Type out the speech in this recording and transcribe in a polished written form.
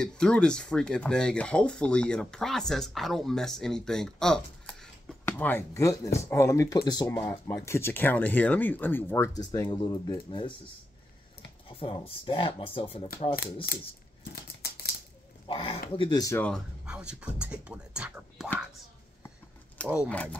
Through this freaking thing, and hopefully in the process I don't mess anything up. My goodness. Oh, let me put this on my kitchen counter here. Let me work this thing a little bit, man. This is, hopefully I don't stab myself in the process. This is, wow, look at this, y'all. Why would you put tape on the entire box? Oh my